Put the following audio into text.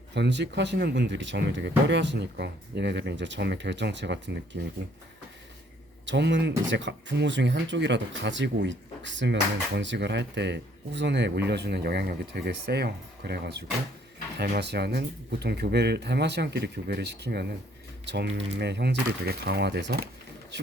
번식하시는 분들이 점을 되게 꺼려하시니까 얘네들은 이제 점의 결정체 같은 느낌이고, 점은 이제 부모 중에 한쪽이라도 가지고 있으면은 번식을 할 때 후손에 물려주는 영향력이 되게 세요. 그래가지고 달마시안은 보통 달마시안끼리 교배를 시키면은 점의 형질이 되게 강화돼서.